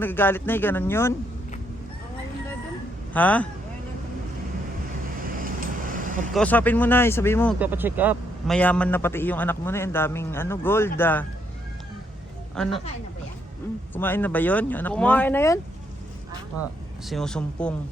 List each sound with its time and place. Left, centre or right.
0.0 s a man's voice: centre
3.1 s speech: centre
5.4 s vehicle: right
6.3 s a man's voice: centre
7.6 s a man's voice: centre
12.5 s speech: centre
13.9 s speech: centre
17.1 s speech: centre